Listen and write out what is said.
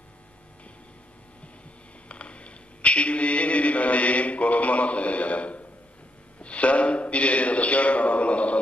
Kimliyini bilmədiyim qorxmaz səyirəm. Sən bir ecazkar nağılın.